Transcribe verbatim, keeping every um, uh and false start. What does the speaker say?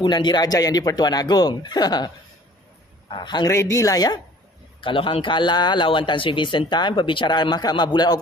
Diraja Yang di-Pertuan Agong. Hang ready lah ya. Kalau hang kalah lawan Tan Sri Vincent Tan, perbicaraan mahkamah bulan.